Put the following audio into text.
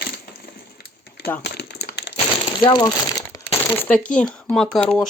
Так, взяла ось такі макарошки.